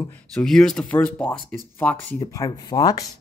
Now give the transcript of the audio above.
So here's the first boss, is Foxy the Pirate Fox.